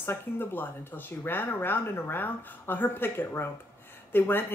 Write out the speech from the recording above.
Sucking the blood until she ran around and around on her picket rope. They went.